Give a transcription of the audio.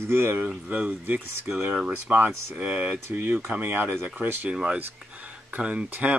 Voidcular response to you coming out as a Christian was contempt.